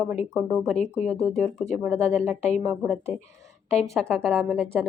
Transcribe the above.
ಮಡಿಕೊಂಡು ಮರಿ ಕುಯ್ಯೋದು, ದೇವ್ರ ಪೂಜೆ ಮಾಡೋದು, ಅದೆಲ್ಲ ಟೈಮ್ ಆಗಿಬಿಡುತ್ತೆ. ಟೈಮ್ ಸಾಕಾಗಲ್ಲ. ಆಮೇಲೆ ಜನ.